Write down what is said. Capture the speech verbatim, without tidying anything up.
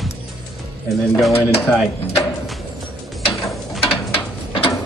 And then go in and tighten.